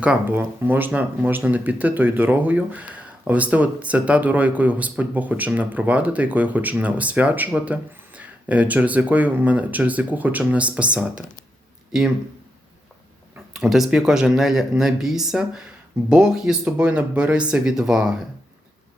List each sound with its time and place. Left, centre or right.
0.3 s speech: right; by 12.1 s centre
13.5 s speech: centre